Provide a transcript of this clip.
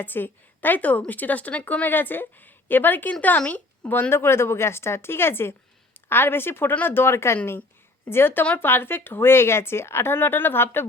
তাই তো মিষ্টি রসটা অনেক কমে গেছে। এবার কিন্তু আমি বন্ধ করে দেবো গ্যাসটা, ঠিক আছে? আর বেশি ফোটানোর দরকার নেই, যেহেতু আমার পারফেক্ট হয়ে গেছে, আঠালো আঠালো ভাবটা।